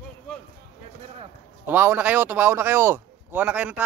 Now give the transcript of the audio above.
Tumao na kayo, tumao na kayo. Kuha na kayo ng